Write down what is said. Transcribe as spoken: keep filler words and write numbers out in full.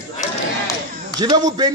Je vais vous bénir.